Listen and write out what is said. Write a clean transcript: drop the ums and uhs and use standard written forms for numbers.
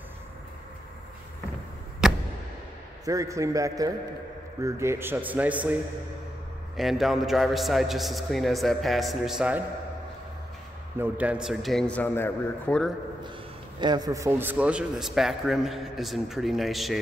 Very clean back there. Rear gate shuts nicely. And down the driver's side, just as clean as that passenger side. No dents or dings on that rear quarter. And for full disclosure, this back rim is in pretty nice shape.